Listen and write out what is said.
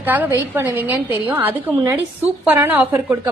Wait பண்ணுவீங்கன்னு தெரியும். அதுக்கு முன்னாடி சூப்பரான ஆஃபர் கொடுக்க.